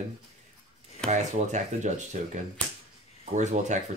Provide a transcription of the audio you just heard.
Caius will attack the judge token. Gors will attack for